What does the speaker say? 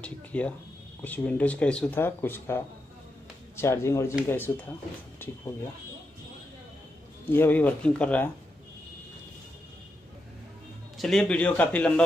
ठीक किया। कुछ विंडोज़ का इशू था, कुछ का चार्जिंग वार्जिंग का इशू था, ठीक हो गया। ये अभी वर्किंग कर रहा है। चलिए वीडियो काफ़ी लंबा।